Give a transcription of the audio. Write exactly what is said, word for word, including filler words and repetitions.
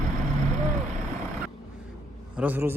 Розгрузили.